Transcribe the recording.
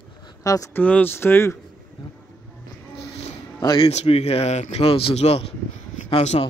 That's closed too. That used to be closed as well. Now it's not.